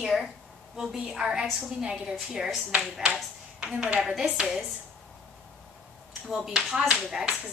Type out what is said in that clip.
Here will be, our x will be negative here, so negative x, and then whatever this is will be positive x, because